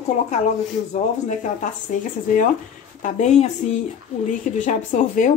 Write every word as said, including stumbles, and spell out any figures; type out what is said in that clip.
Vou colocar logo aqui os ovos, né, que ela tá seca, vocês veem, ó. Tá bem assim, o líquido já absorveu.